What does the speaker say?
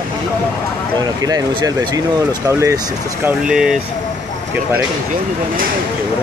Bueno, aquí la denuncia del vecino, los cables, estos cables que parecen que